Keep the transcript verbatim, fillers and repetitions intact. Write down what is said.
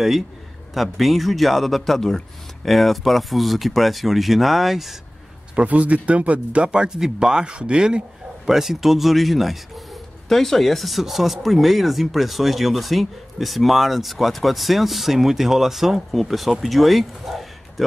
Aí tá bem judiado o adaptador. É, os parafusos aqui parecem originais. Os parafusos de tampa da parte de baixo dele parecem todos originais. Então é isso aí, essas são as primeiras impressões, digamos assim, desse Marantz quatro mil e quatrocentos, sem muita enrolação, como o pessoal pediu aí.